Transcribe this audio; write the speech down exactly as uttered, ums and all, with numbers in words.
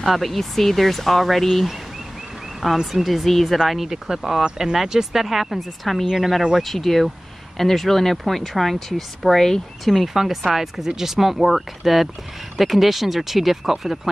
Uh, but you see there's already um, some disease that I need to clip off, and that just that happens this time of year no matter what you do. And there's really no point in trying to spray too many fungicides because it just won't work. The, the conditions are too difficult for the plant.